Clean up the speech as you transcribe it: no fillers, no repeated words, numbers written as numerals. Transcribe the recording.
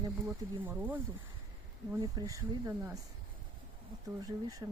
Не було тоді морозу, і вони прийшли до нас, ото жили ще.